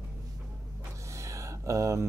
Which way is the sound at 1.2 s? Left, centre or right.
Right.